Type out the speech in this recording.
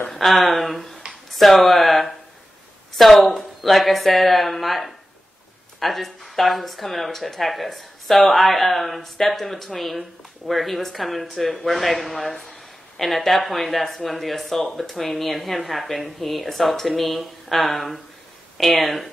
So like I said, I just thought he was coming over to attack us. So I stepped in between where he was coming to where Megan was. And at that point, that's when the assault between me and him happened. He assaulted me, and